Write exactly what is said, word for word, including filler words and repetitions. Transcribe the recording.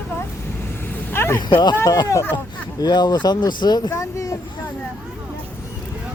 İyi abla, sen nasılsın? Ben de iyiyim bir tane.